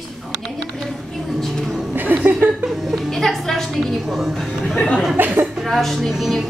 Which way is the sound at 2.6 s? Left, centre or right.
Centre.